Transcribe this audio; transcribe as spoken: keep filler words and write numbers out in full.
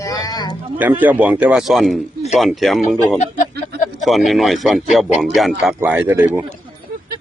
แถมเจียวบองแต่ว่าซ่อนซ่อนแถมมึงดูครับ ซ่อนน้อยๆซ่อนเจียวบองย่านตักหลายจะได้บ่